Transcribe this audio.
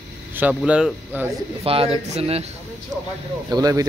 সবগুলার পা দেখতেছেন না, এগুলোর ভিতরে।